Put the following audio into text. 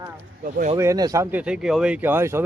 તો ભાઈ હવે એને શાંતિ થઈ ગઈ. હવે કે હવે.